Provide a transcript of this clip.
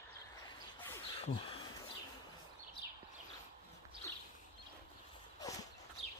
Фу.